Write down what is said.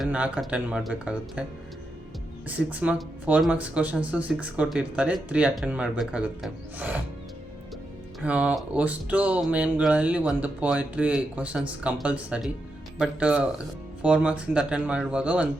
ನಾಲ್ಕು ಅಟೆಂಡ್ ಮಾಡಬೇಕಾಗುತ್ತೆ. 6 mark, 4 marks questions six ಕೊಟ್ಟಿರ್ತಾರೆ, ತ್ರೀ ಅಟೆಂಡ್ ಮಾಡಬೇಕಾಗುತ್ತೆ. ಅಷ್ಟು ಮೇನ್ಗಳಲ್ಲಿ ಒಂದು poetry questions compulsory, but 4 ಮಾರ್ಕ್ಸಿಂದ attend ಮಾಡುವಾಗ ಒಂದು.